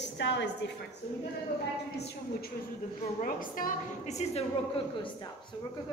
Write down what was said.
Style is different. So we're going to go back to this room, which was with the Baroque style. This is the Rococo style. So Rococo.